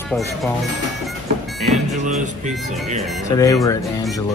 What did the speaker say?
Place called? Angelo's Pizza. Here. Today we're at Angelo's.